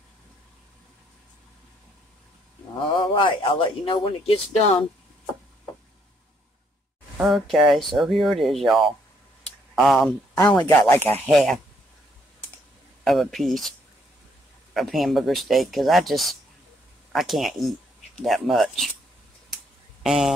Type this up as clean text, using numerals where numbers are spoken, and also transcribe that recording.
Alright, I'll let you know when it gets done. Okay, so here it is, y'all. I only got like a half of a piece of hamburger steak because I can't eat that much. And